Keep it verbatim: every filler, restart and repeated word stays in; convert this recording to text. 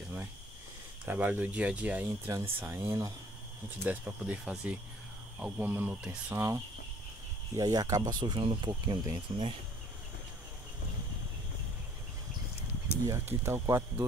Né? Trabalho do dia a dia aí, entrando e saindo. A gente desce para poder fazer alguma manutenção. E aí acaba sujando um pouquinho dentro, né? E aqui tá o quatro.